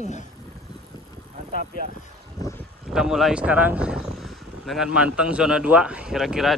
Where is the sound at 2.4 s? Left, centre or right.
Centre.